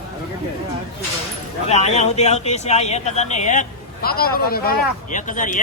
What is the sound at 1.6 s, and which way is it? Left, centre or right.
Speech, centre.